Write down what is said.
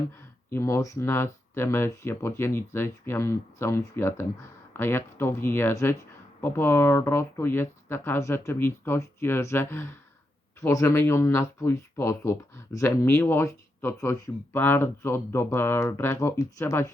i można z tym się podzielić ze całym światem. A jak w to wierzyć? Bo po prostu jest taka rzeczywistość, że tworzymy ją na swój sposób, że miłość to coś bardzo dobrego i trzeba się